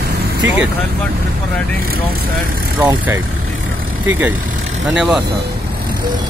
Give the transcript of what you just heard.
ठीक है। Helmet, triple riding, wrong side. Wrong side. ठीक है जी, धन्यवाद सर।